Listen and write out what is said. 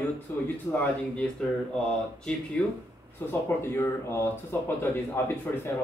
You to utilizing this GPU to support this arbitrary set.